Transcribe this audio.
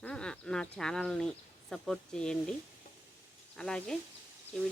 నా ఛానల్ని సపోర్ట్ చేయండి. అలాగే.